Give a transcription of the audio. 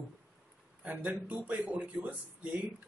And then 2 pi whole cube is 8.